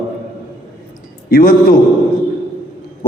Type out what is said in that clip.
ಇವತ್ತು.